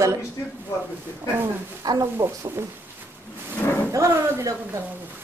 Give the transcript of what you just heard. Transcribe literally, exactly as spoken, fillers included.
আনক বক্স। এখন দিল কোনটা?